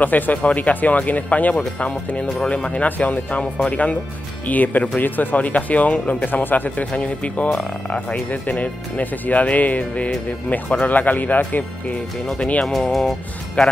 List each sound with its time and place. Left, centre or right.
0.0 s speech: left
2.2 s speech: centre
2.5 s speech: left
12.4 s speech: left
12.6 s speech: centre